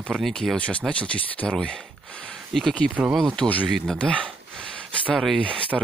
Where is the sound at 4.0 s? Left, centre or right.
Centre.